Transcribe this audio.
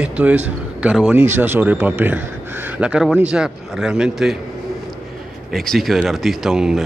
Esto es carbonilla sobre papel. La carbonilla realmente exige del artista un